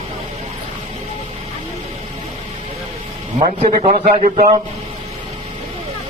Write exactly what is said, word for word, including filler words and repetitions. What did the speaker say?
మంచిని కొనసాగిద్దాం.